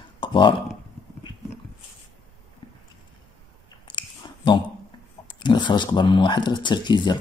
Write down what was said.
كبار. Donc الا خرج كبر من واحد راه التركيز ديال.